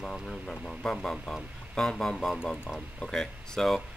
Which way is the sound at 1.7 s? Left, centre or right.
Centre.